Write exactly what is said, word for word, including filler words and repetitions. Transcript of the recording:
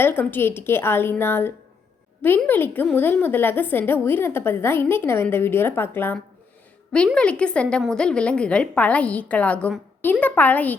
Welcome to A T K all in all. விண்வெளிக்கு முதல் முதலாக சென்ற உயிரினத்தை பற்றி தான் இன்றைக்கி நம்ம இந்த வீடியோவில் பார்க்கலாம். விண்வெளிக்கு சென்ற முதல் விலங்குகள் பல ஈக்களாகும். இந்த பல.